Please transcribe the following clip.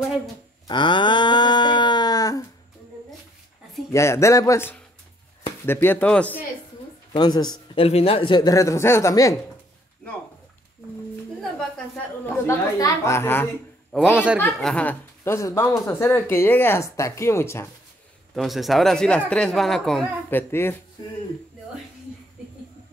Luego. Ah. ¿Entendés? Así. Ya, dele pues. De pie todos. Jesús. Entonces, el final, de retroceso también. No. Nos va a cansar uno. Nos va a costar. Ajá. O vamos a ver, ajá. Entonces vamos a hacer el que llegue hasta aquí, mucha. Entonces, ahora sí las tres van a competir. Sí.